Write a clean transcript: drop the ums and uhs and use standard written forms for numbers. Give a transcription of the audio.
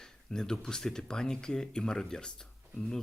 Не допустити паніки і мародерства. Ну,